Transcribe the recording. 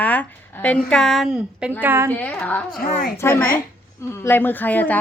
เป็นการ เจ๊เหรอ ใช่ ใช่ไหม ลายมือใครอะจ๊ะ